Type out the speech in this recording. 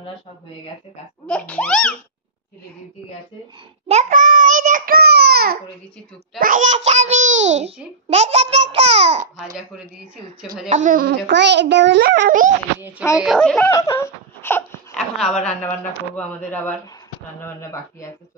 সব হয়ে গেছে, কাজ ছেলে ডিউটি গেছে। দেখো দেখো করে দিয়েছি টুকটাক, দেখো দেখো ভাজা করে দিয়েছি, উচ্ছে ভাজা আমি করে দেবো না, আমি নিয়ে চলে গেছে। এখন আবার রান্না বান্না করবো, আমাদের আবার রান্না বান্না বাকি আছে।